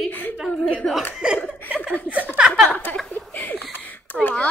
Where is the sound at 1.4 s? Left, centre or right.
Left.